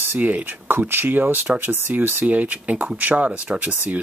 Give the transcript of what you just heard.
Cuchillo starts with C-U-C-H, and cuchara starts with